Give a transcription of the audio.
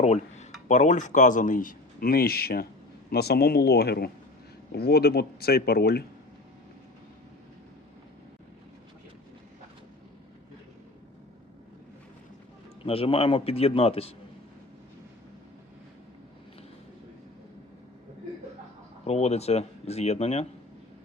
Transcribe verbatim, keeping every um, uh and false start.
Пароль. Пароль вказаний нижче на самому логеру. Вводимо цей пароль. Нажимаємо "Під'єднатись". Проводиться з'єднання.